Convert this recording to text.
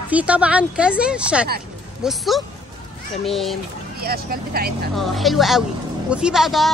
في طبعا كذا شكل. بصوا تمام، في اشكال بتاعتها. حلو قوي. وفي بقى ده.